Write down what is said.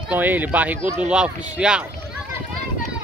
Com ele, Barrigudo Luar Oficial.